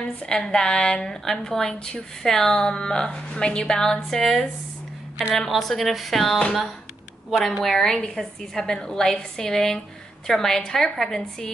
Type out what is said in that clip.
And then I'm going to film my New Balances, and then I'm also gonna film what I'm wearing because these have been life-saving throughout my entire pregnancy.